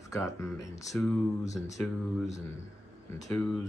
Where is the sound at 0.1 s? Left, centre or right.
Centre.